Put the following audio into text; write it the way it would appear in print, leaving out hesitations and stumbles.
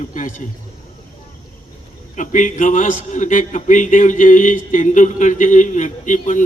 ચૂક્યા છે. કપિલ ગવાસ્કર કે કપિલ દેવ જેવી, તેંડુલકર જેવી વ્યક્તિ પણ.